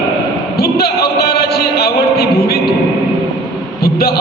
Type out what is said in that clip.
बुद्ध अवताराची आवडती भूमी तू, बुद्ध.